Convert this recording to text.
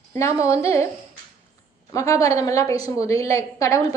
நாம் வந்து மகாபாரதமெல்லாம் பேசும்போது இல்லை கடவுள்.